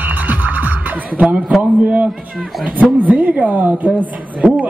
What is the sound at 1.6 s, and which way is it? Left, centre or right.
A man's voice, right.